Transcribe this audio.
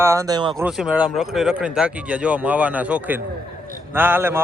આ અંદર કૃષિ મેળામાં રખડી રખડીને થાકી ગયા. જો માવાના શોખીન ના હાલે.